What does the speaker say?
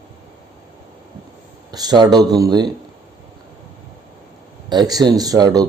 Start అవుతుంది, exchange start అవుతుంది.